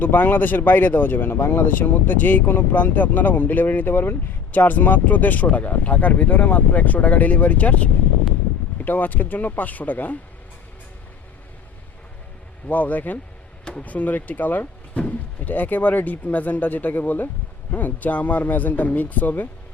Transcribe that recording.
বাংলাদেশের বাইরে দেওয়া যাবে না, বাংলাদেশের মধ্যে যেই কোনো প্রান্তে আপনারা হোম ডেলিভারি নিতে পারবেন। চার্জ মাত্র 150 টাকা, ঢাকার ভিতরে মাত্র 100 টাকা ডেলিভারি চার্জ। এটাও আজকের জন্য 500 টাকা। ওয়াও, দেখেন খুব সুন্দর একটি কালার, এটা একেবারে ডিপ ম্যাজেন্টা যেটাকে বলে, হ্যাঁ, জামার ম্যাজেন্টা মিক্স হবে।